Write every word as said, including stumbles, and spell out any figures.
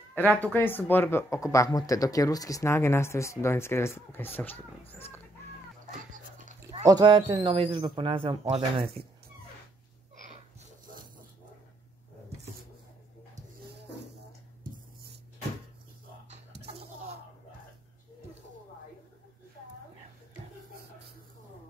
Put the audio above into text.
Rat Ukrajine su borbe oko Bahmuta, dok je ruske snage nastavile su Donjecka devedeset Ukrajine saopšteno. Otvarate nova izložba pod nazivom Odana je.